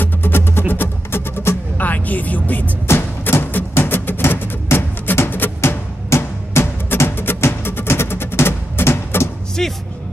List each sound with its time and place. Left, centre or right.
0.0 s music: left
1.8 s music: left
2.9 s music: left
5.6 s music: left
9.6 s music: centre